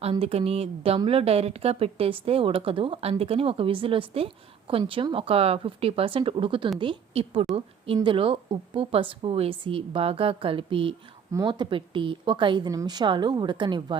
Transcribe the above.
అందుకని దమ్లో డైరెక్ట్గా పెట్టేస్తే ఉడకదు. అందుకని ఒక విజిల్ వస్తే కొంచెం ఒక 50% ఉడుకుతుంది. ఇప్పుడు ఇందులో ఉప్పు పసుపు వేసి బాగా కలిపి మూత పెట్టి ఒక 5 నిమిషాలు ఉడకనివ్వాలి.